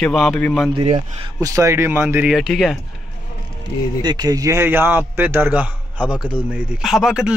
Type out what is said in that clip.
वहाँ पे भी मंदिर है, उस साइड भी मंदिर है, ठीक है। ये देखिए ये है यहाँ पे दरगाह हब्बा कदल में। ये देखिए हब्बा कदल।